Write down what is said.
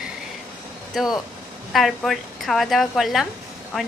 তো তারপর খাওয়া দাওয়া করলাম।